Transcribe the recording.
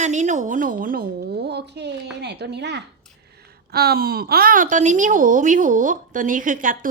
อันนี้หนูหนูหนู โอเค ไหนตัวนี้ล่ะ อ๋อตัวนี้มีหู มีหู ตัวนี้คือการ์ตูน